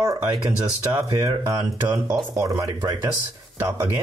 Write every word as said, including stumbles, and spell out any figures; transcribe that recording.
Or I can just tap here and turn off automatic brightness. Tap again.